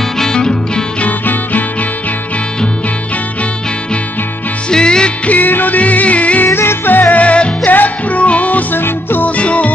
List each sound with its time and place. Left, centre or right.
0.2 s music: centre
1.0 s music: left
4.6 s music: left
5.2 s music: left
6.4 s music: left
6.9 s music: left
7.2 s music: left
7.6 s music: left
8.7 s music: left
9.2 s music: left